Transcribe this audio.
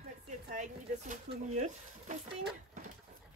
Ich möchte dir zeigen, wie das funktioniert, das Ding.